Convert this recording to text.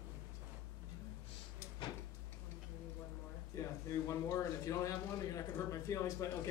Maybe one more. Yeah, maybe one more, and if you don't have one, you're not gonna hurt my feelings, but okay.